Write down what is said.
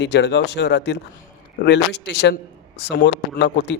जळगाव शहरातील railway station समोर पूर्णाकृती.